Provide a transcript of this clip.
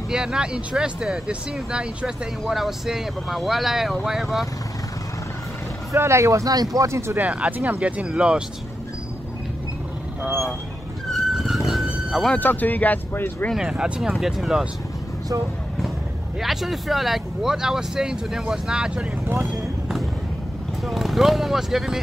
They are not interested. They seem not interested in what I was saying about my wallet or whatever. Felt like it was not important to them. I think I'm getting lost. I want to talk to you guys, but it's raining. I think I'm getting lost. So it actually felt like what I was saying to them was not actually important. So no one was giving me